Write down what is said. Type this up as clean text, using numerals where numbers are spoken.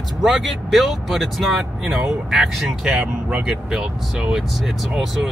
It's rugged built, but it's not, you know, action cam rugged built. So it's also